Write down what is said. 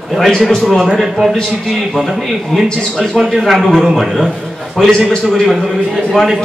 अहिले चाहिँ कस्तो भयो भन्दाखेरि पब्लिसिटी भन्दा पनि मेन चिज अलिक कन्टेन्ट राम्रो गरौँ भनेर पहिले चाहिँ कस्तो गरियो भने तपाईँको वान।